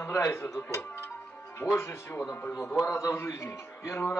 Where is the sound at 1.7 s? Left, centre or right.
Left.